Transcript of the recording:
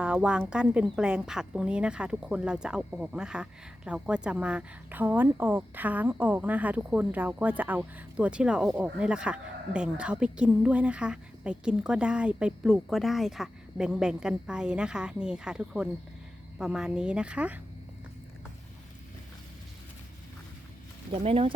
วางกั้นเป็นแปลงผักตรงนี้นะคะ ทุกคนเราจะเอาออกนะคะ เราก็จะมาถอนออกถางออกนะคะ ทุกคนเราก็จะเอาตัวที่เราเอาออกนี่แหละค่ะ แบ่งเขาไปกินด้วยนะคะ ไปกินก็ได้ไปปลูกก็ได้ค่ะ แบ่งๆกันไปนะคะ นี่ค่ะ ทุกคน ประมาณนี้นะคะ เดี๋ยวแม่น้อง